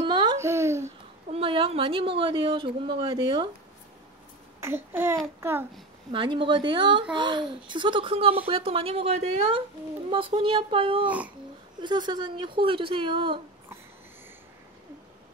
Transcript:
엄마? 응. 엄마 약 많이 먹어야 돼요? 조금 먹어야 돼요? 많이 먹어야 돼요? 주사도 큰 거 안 맞고 약도 많이 먹어야 돼요? 엄마 손이 아파요. 의사 선생님 호해주세요.